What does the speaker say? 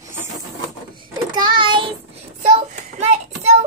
You guys, so.